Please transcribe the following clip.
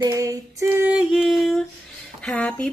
To you. Happy.